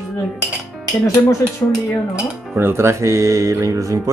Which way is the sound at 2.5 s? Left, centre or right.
Right.